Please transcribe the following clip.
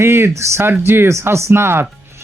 Nahid, Sarjis, Hasnat.